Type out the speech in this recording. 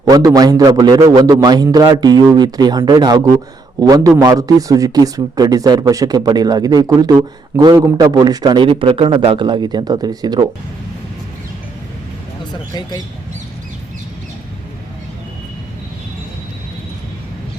ಒಂದು ಮಹೀಂದ್ರಾ ಬೊಲೆರೋ, ಒಂದು ಮಹೀಂದ್ರಾ TUV 300 ಹಾಗೂ ಒಂದು ಮಾರುತಿ ಸುಜುಕಿ ಸ್ವಿಫ್ಟ್ ಡಿಸೈರ್ ವಶಕ್ಕೆ ಪಡೆಯಲಾಗಿದೆ. ಈ ಕುರಿತು ಗೋಳಗುಮ್ಮಟ ಪೊಲೀಸ್ ಠಾಣೆಯಲ್ಲಿ ಪ್ರಕರಣ ದಾಖಲಾಗಿದೆ ಅಂತ ತಿಳಿಸಿದರು. ಸರ್, ಕೈ ಕೈ.